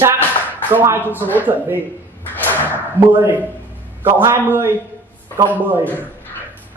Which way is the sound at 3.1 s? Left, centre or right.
Right.